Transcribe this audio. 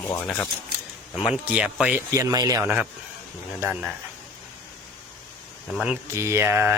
ออกนะครับ น้ำมันเกียร์ไปเปลี่ยนไม่แล้วนะครับนี่ด้านหน้า น้ำมันเกียร์